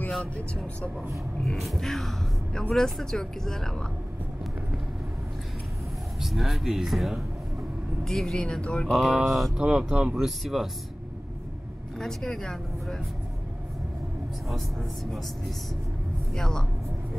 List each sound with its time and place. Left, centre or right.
0.1 s speech: centre
6.2 s speech: centre
9.0 s speech: centre
9.6 s speech: centre
12.0 s speech: centre
16.3 s speech: centre